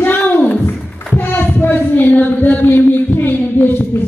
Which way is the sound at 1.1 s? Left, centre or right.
Left.